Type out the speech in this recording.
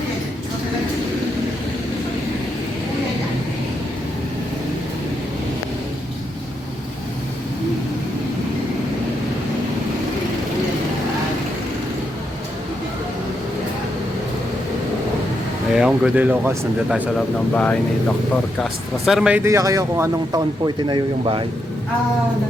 Ayan, good day locals. Nandito tayo sa loob ng bahay ni Dr. Castro. Sir, may idea kayo kung anong taon po itinayo yung bahay? Ah,